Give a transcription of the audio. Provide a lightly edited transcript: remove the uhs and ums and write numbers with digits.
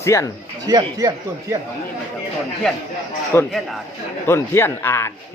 เซียน เทียนเทียนต้นเทียน ต้นเทียน ต้น เทียนอาจ ต้นเทียนอาจ